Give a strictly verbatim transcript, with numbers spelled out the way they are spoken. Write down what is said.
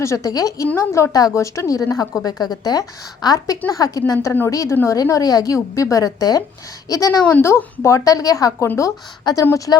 ಜೊತೆಗೆ ಇನ್ನೊಂದು ಲೋಟ ಆಗುವಷ್ಟು ನೀರನ್ನು ಹಾಕ್ಕೋಬೇಕಾಗತ್ತೆ. ಆರ್ಪಿಕ್ನ ಹಾಕಿದ ನಂತರ ನೋಡಿ, ಇದು ನೊರೆ ನೊರೆಯಾಗಿ ಉಬ್ಬಿ ಬರುತ್ತೆ. ಇದನ್ನು ಒಂದು ಬಾಟಲ್ಗೆ ಹಾಕ್ಕೊಂಡು ಅದರ ಮುಚ್ಚಳ.